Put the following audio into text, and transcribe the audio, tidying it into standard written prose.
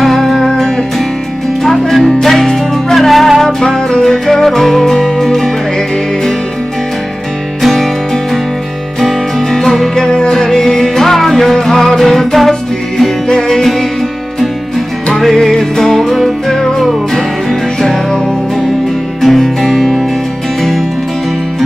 Nothing takes the red out but a good old rain. Don't get any on you on a dusty day. Money's gonna fill the shelves.